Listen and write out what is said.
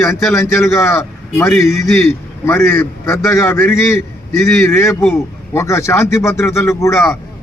అంచెలంచెలుగా మరి ఇది మరి పెద్దగా పెరిగి ఇది రేపు ఒక శాంతి భద్రతలు కూడా.